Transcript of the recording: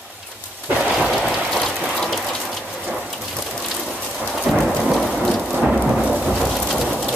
(no speech)